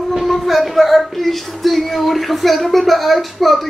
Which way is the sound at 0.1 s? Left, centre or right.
Centre.